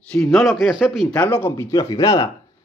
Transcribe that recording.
Si no lo querés hacer, pintarlo con pintura fibrada.